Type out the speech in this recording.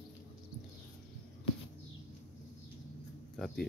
Got the